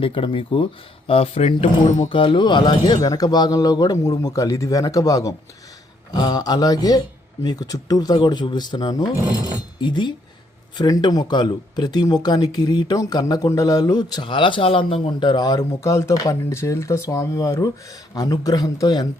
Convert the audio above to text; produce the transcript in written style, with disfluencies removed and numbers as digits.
ఇక్కడ మీకు ఫ్రంట్ 3 ముఖాలు, అలాగే వెనక భాగంలో కూడా 3 ముఖాలు. ఇది వెనక భాగం. అలాగే మీకు చుట్టూరుతా కూడా చూపిస్తున్నాను. ఇది ఫ్రంట్ ముఖాలు. ప్రతి ముఖానికి కిరీటం, కన్నకుండలాలు, చాలా చాలా అందంగా ఉంటారు. 6 ముఖాలతో 12 చేతులతో స్వామివారు అనుగ్రహంతో ఎంత